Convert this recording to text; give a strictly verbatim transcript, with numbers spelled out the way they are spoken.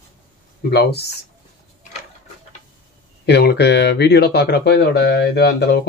Blouse. இது உங்களுக்கு வீடியோவில் பார்க்குறப்ப இதோட இது அந்த அளவுக்கு.